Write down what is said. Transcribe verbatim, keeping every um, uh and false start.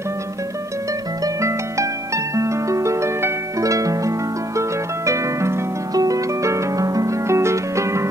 (no speech)